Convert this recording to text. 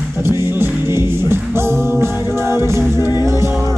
Tweedledee. Oh, Rocket Robbie, 'cause you're really gonna.